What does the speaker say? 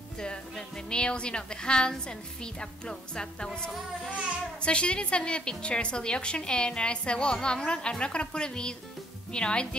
the nails, you know, the hands and the feet up close. That was all. So she didn't send me the picture. So the auction ended, and I said, well, no, I'm not gonna put a bid. You know, I